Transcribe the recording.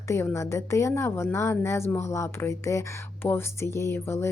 Активна дитина, вона не змогла пройти повз цієї великої.